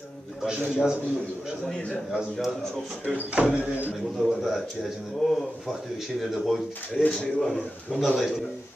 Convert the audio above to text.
Kışın yaz iyi oluyor. Yazın iyi değil mi? Yazın çok sıkıyor. Şöyle de burada da ihtiyacını ufak tefek şeyleri de koyduk. Her şey var yani. Bunlar da işte.